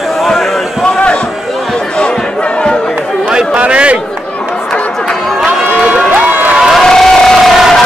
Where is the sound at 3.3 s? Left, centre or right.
Right.